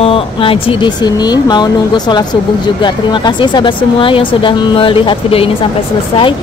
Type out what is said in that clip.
Ngaji di sini, mau nunggu sholat subuh juga. Terima kasih sahabat semua yang sudah melihat video ini sampai selesai.